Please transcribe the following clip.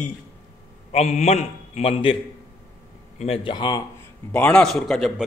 अम्मन मंदिर में जहां बाणासुर का जब